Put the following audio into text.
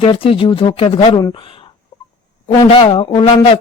विद्यार्थी जीव धोक्यात घालून ओढा ओलांडत.